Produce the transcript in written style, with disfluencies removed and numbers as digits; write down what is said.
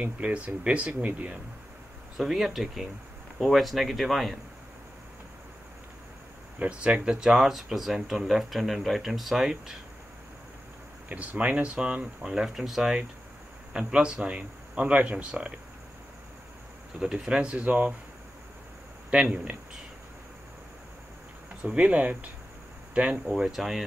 Place in basic medium, so we are taking OH negative ion. Let's check the charge present on left hand and right hand side. It is -1 on left hand side and +9 on right hand side. So the difference is of 10 units. So we'll add 10 OH ion.